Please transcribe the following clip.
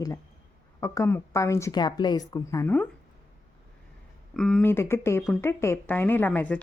ఇలా ఒక 3/4 ఇంచు గ్యాప్లో వేసుకుంటున్నాను. మీ దగ్గర టేప్ ఉంటే టేప్తో అయినా ఇలా మెజర్.